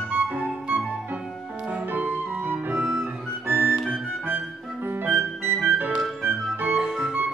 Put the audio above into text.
(no speech)